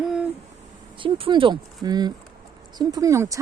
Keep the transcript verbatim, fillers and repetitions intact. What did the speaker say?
신품종, 음, 신품종.